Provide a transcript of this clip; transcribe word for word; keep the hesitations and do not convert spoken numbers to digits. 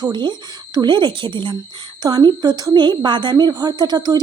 ছড়িয়ে তুলে রেখে দিলাম। তো আমি প্রথমেই বাদামের ভর্তাটা তৈরি।